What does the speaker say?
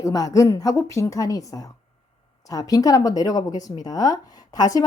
음악은 하고 빈칸이 있어요. 자, 빈칸 한번 내려가 보겠습니다. 다시.